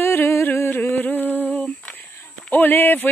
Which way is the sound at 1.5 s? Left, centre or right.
Left.